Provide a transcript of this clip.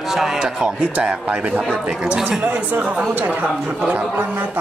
ใช่ จากของที่แจกไปเป็นแท็บเล็ตเด็กอะ จริงๆแล้ว Acer เขาเข้าใจทำครับเพราะว่ารูปร่างหน้าตา